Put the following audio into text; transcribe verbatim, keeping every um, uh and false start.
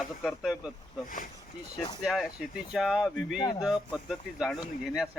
माझं कर्तव्य होतं की शेत्या शेतीच्या विविध पद्धती जाणून घेण्यासाठी.